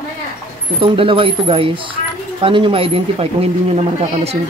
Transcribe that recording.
Itong dalawa ito guys, paano nyo ma-identify kung hindi nyo naman kakalasin?